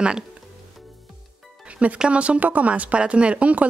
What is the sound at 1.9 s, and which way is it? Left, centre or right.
A woman's voice, right.